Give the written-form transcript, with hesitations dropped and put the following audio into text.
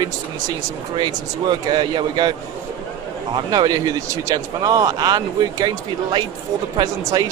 Interested in seeing some creatives work. Yeah, we go. I have no idea who these two gentlemen are, and we're going to be late for the presentation.